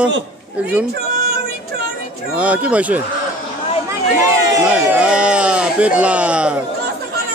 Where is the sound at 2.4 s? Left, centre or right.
Centre.